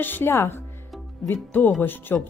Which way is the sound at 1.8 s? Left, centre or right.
Left.